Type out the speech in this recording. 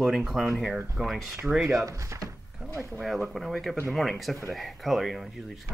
Floating clown hair going straight up, kind of like the way I look when I wake up in the morning, except for the color, you know, it's usually just kind